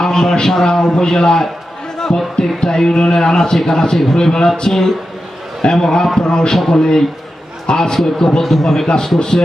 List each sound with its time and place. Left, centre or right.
0.0 s speech: left
5.7 s a man's voice: centre
7.7 s speech: left
8.2 s a man's voice: centre